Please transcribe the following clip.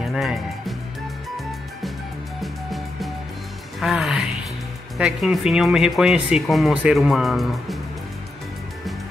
Né? Ai, até que enfim eu me reconheci como um ser humano.